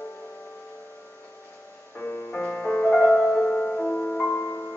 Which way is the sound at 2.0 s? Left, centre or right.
Left.